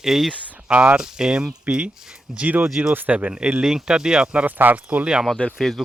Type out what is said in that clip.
HRMP007। এই লিঙ্কটা দিয়ে আপনারা সার্চ করলে আমাদের ফেসবুক।